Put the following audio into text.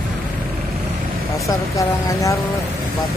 Pasar Karanganyar.